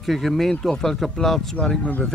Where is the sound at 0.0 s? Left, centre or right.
Centre.